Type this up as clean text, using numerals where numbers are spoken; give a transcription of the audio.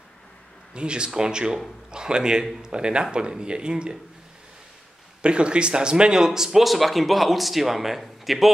Nie, že skončil, len je naplnený, je inde. Príchod Krista zmenil spôsob, akým Boha uctievame. Tie